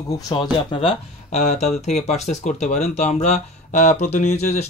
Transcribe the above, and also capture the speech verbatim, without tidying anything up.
খুব সহজে আপনারা তাদের থেকে পারচেস করতে পারেন। তো আমরা প্রতিনিয়ত।